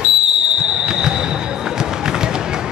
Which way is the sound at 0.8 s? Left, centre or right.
Centre.